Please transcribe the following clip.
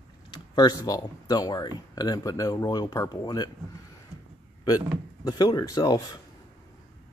First of all, don't worry, I didn't put no royal purple in it. But the filter itself